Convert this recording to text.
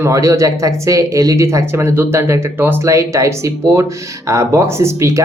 Audio Jack থাকছে, LED থাকছে, মানে দুর্দান্ত একটা torch light, type C port, box speaker.